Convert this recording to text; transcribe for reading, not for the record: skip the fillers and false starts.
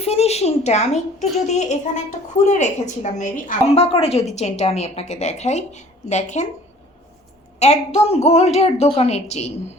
ফিনিশিংটা আমি একটু যদি এখানে একটা খুলে রেখেছিলাম মেবি, লম্বা করে যদি চেনটা আমি আপনাকে দেখাই, দেখেন একদম গোল্ডের দোকানের চেইন।